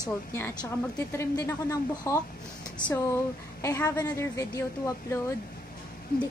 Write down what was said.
Result niya. At saka magtitrim din ako ng buhok. So, I have another video to upload. Hindi.